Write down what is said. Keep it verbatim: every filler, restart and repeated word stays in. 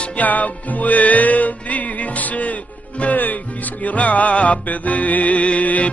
Μου έδειξε με έχει σκληρά παιδέψει.